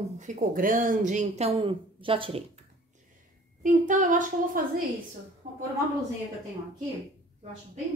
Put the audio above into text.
Ficou grande, então já tirei. Então, eu acho que eu vou fazer isso. Vou pôr uma blusinha que eu tenho aqui, que eu acho bem